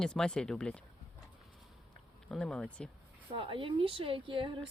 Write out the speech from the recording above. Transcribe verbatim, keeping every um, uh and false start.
З Масей люблять. Вони молодці. Та, а є Міша, який.